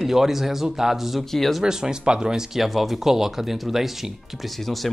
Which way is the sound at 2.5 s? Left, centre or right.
Centre.